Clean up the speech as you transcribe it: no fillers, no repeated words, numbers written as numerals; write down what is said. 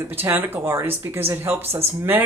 The botanical artist, because it helps us measure.